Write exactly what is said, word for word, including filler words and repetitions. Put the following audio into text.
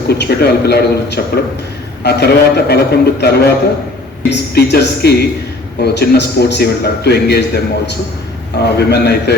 కూర్చోపెట్టి వాళ్ళ పిల్లాడి గురించి చెప్పడం. ఆ తర్వాత పదకొండు తర్వాత టీచర్స్కి చిన్న స్పోర్ట్స్ ఈవెంట్ లాగా to engage them also. Women అయితే.